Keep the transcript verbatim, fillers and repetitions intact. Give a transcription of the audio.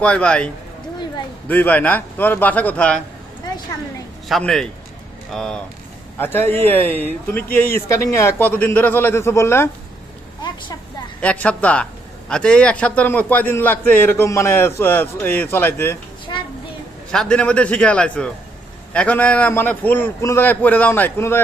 কয় ভাই? দুই ভাই। দুই ভাই না? তোমার বাসা কোথায়? এই সামনে। সামনেই। ও আচ্ছা, এই তুমি কি এই স্কেটিং কতদিন ধরে চলাইতেছো বললে? এক সপ্তাহ। এক সপ্তাহ। আচ্ছা, এই এক সপ্তাহের মধ্যে কয়দিন লাগছে এরকম মানে এই চলাইতে? সাত দিন। সাত দিনের মধ্যে শিখে ফেলাইছো। এখন মানে ফুল কোনো জায়গায় পড়ে যাও নাই? কোনো জায়গায়?